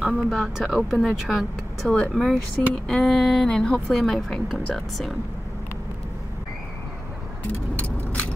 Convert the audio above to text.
I'm about to open the trunk to let Mercy in, and hopefully my friend comes out soon.